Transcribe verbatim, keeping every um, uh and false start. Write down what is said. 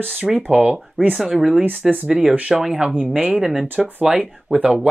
Sripol recently released this video showing how he made and then took flight with a